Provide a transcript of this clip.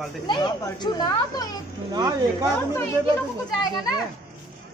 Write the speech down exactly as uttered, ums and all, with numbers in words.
नहीं, चुनाव तो एक चुनाव एक आदमी वोट तो एक ही लोगों को जाएगा ना।